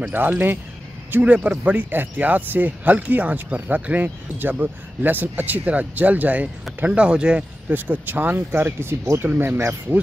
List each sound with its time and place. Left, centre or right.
0.1 s speech: right
7.7 s speech: right